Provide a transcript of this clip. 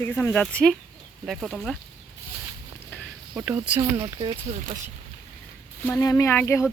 ঠিক আছে, আমি যাচ্ছি, দেখো তোমরা। ওটা হচ্ছে আমার নটকা গাছের পাশে। মানে আমি আগে।